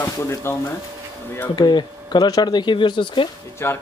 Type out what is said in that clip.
आपको देता हूँ मैं अभी आपको। Okay, colour chart देखिए व्यूअर्स इसके। ये 4।